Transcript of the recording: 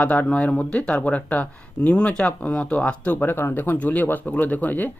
7, 8, 9-এর মধ্যে। তারপর একটা নিম্নচাপ মতো আসতেও পারে, কারণ দেখুন জলীয় বাষ্পগুলো দেখুন এই যে।